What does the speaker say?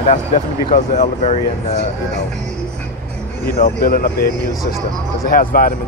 That's definitely because of the elderberry and building up the immune system, because it has vitamin.